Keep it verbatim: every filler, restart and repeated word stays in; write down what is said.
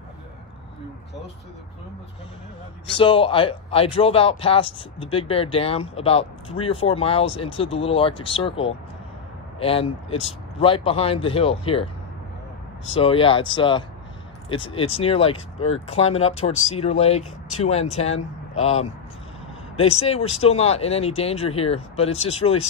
You were close to the plume that's coming in? How'd you get So I, I drove out past the Big Bear Dam about three or four miles into the Little Arctic Circle, and it's right behind the hill here. So yeah, it's uh, it's it's near like, or climbing up towards Cedar Lake, two N ten. Um, they say we're still not in any danger here, but it's just really